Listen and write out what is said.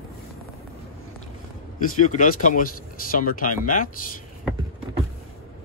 This vehicle does come with summertime mats.